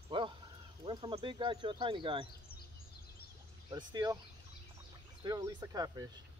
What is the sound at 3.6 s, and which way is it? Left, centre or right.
Speech, centre.